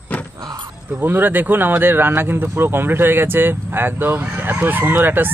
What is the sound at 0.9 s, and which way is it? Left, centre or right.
Speech, right.